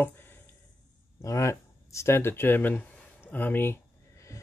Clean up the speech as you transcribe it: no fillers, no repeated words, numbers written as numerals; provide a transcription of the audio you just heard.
Alright, standard German army.